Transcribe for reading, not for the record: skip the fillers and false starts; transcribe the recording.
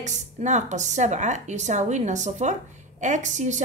X ناقص 7 يساوي لنا 0، X يساوي.